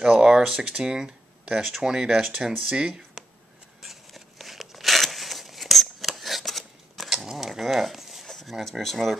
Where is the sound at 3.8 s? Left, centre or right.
Centre.